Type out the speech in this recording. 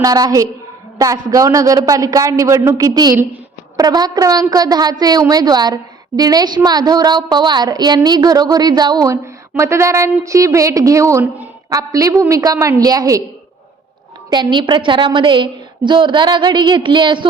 होणार आहे. तासगाव नगरपालिका निवडणुकीतील प्रभाग क्रमांक 10चे उमेदवार दिनेश माधवराव पवार यांनी घरोघरी जाऊन मतदारांची भेट घेऊन आपली भूमिका मांडली आहे. त्यांनी प्रचारामध्ये जोरदार आघाडी घेतली असून.